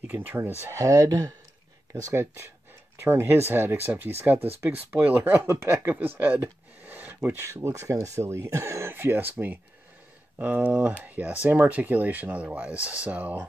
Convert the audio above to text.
He can turn his head. This guy turn his head, except he's got this big spoiler on the back of his head, which looks kind of silly, if you ask me. Yeah, same articulation otherwise. So.